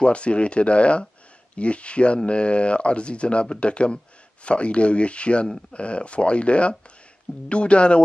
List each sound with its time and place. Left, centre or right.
0.0 s speech: left